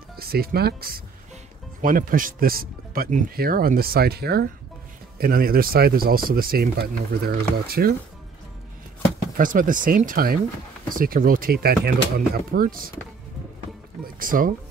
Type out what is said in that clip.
SafeMax. You want to push this button here on this side here, and on the other side there's also the same button over there as well too. Press them at the same time so you can rotate that handle on the upwards, like so.